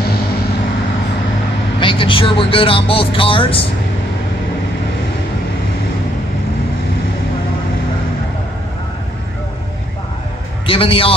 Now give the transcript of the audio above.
Making sure we're good on both cars. Giving the all